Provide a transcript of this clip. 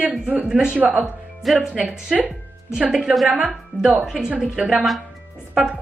Wynosiła od 0,3 kg do 0,6 kg spadku.